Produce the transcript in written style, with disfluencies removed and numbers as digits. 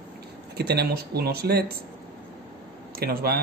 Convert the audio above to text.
Aquí tenemos unos LEDs que nos van